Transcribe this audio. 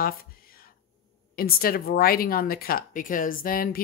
Instead of writing on the cup, because then